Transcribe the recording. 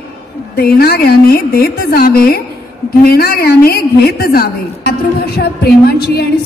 देणाऱ्याने देत जावे, घेणाऱ्याने घेत जावे. मातृभाषा प्रेमाची आणि.